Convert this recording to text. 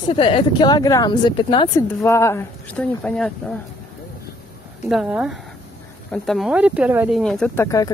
Это килограмм за 15,2. Что непонятного? Да. Вон там море, первая линия, тут такая как